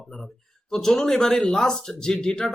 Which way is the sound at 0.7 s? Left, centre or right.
Centre.